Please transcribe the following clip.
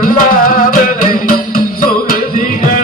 സുഹൃതികൾ.